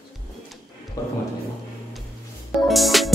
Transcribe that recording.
Barkanmu da.